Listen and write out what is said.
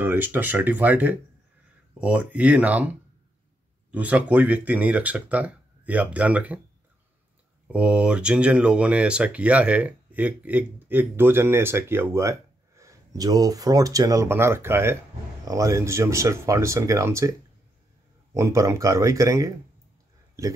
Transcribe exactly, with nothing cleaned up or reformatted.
Register certified है और ये नाम दूसरा कोई व्यक्ति नहीं रख सकता है, ये आप ध्यान रखें। और जिन जिन लोगों ने ऐसा किया है, एक एक एक दो जन ने ऐसा किया हुआ है जो फ्रॉड चैनल बना रखा है हमारे हिंदुइज्म रिसर्च फाउंडेशन के नाम से, उन पर हम कार्रवाई करेंगे। लेकिन।